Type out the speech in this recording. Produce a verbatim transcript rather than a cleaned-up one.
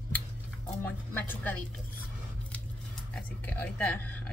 O muy machucaditos. Así que ahorita.